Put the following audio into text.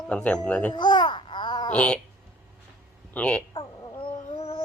ทำเสียงแบบนั้นดิ เงี้ เงี้